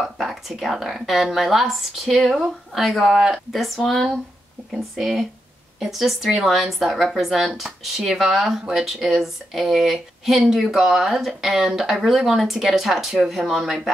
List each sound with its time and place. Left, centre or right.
0.0 s speech: centre